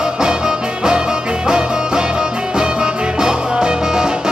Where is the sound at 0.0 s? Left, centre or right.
Right.